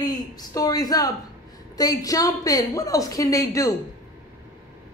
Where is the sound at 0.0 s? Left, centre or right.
Centre.